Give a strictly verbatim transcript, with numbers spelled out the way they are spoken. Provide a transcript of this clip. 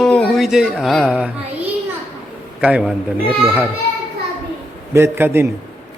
હુઈ જઈ. હા. હા, ઈ ન ખાધી. કાંઈ વાંધો નહીં, એટલું સારું. બે ખાધી. બે જ ખાધી ને.